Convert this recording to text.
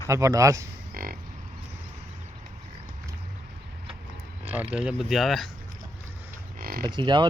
હાલ પાડો હાલ. તો બધી આવે પછી જવા.